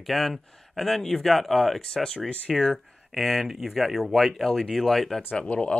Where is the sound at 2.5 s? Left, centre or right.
Centre.